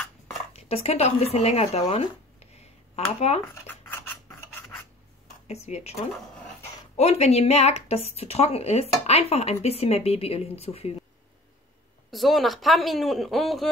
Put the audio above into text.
Das könnte auch ein bisschen länger dauern, aber es wird schon. Und wenn ihr merkt, dass es zu trocken ist, einfach ein bisschen mehr Babyöl hinzufügen. So, nach ein paar Minuten umrühren.